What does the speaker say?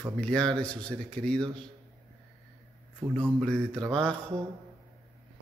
Familiares, sus seres queridos. Fue un hombre de trabajo.